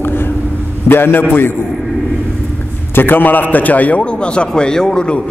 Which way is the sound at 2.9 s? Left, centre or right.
Left.